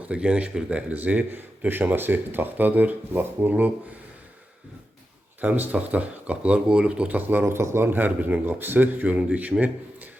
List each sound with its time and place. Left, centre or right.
0.0 s speech: centre; by 3.5 s right
5.4 s speech: right